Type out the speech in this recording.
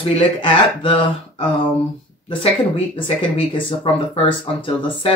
We look at the second week. The second week is from the 1st until the 7th.